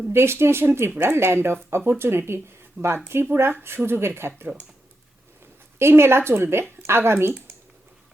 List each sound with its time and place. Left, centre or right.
0.1 s speech: right
5.8 s speech: right